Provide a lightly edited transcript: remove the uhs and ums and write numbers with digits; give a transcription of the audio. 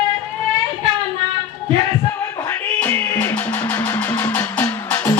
काना। के रे सब भांडी?